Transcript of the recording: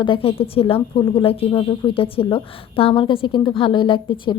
দেখাইতেছিলাম ফুলগুলা কিভাবে ফুইটা ছিল, তো আমার কাছে কিন্তু ভালোই লাগতেছিল।